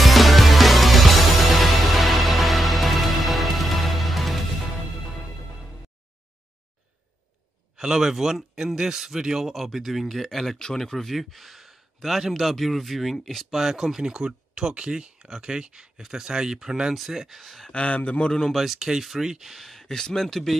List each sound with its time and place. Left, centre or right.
0.0 s music: centre
7.7 s a man's voice: centre
9.5 s speech: centre
13.6 s speech: centre
16.9 s speech: centre
17.6 s speech: left
18.5 s speech: centre
19.7 s speech: centre